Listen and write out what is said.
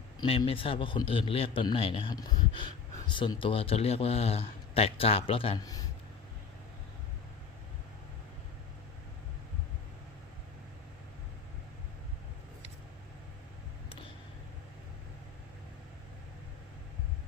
ไม่ทราบว่าคนอื่นเรียกแบบไหนนะครับ ส่วนตัวจะเรียกว่าแตกกาบแล้วกัน